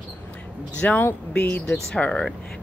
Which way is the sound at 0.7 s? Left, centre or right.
Left.